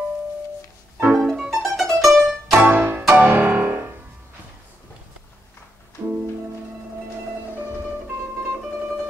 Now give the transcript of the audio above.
(no speech)